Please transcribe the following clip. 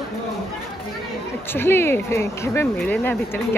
Actually କେବେ ମିଳେ ନା ଭିତରେ।